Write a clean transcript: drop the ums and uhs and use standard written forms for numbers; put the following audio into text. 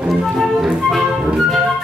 (no speech)